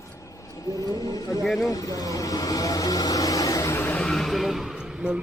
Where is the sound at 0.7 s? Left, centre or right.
Left.